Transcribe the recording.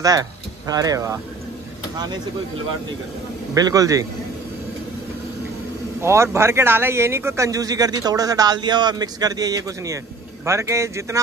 है। अरे वाह, खाने से कोई खिलवाड़ नहीं करता। बिल्कुल जी। और भर के डाला, ये नहीं कोई कंजूसी कर दी, थोड़ा सा डाल दिया और मिक्स कर दिया, ये कुछ नहीं है। भर के जितना।